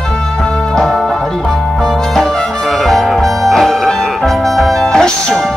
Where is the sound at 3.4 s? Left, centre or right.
Centre.